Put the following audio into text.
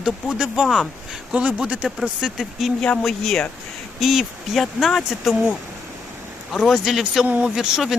То буде вам, коли будете просити в ім'я моє. І в 15 розділі, в 7 віршові.